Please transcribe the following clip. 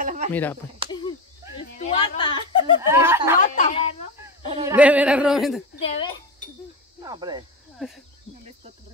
Mira, pues. De veras, Robin. De veras. No, hombre.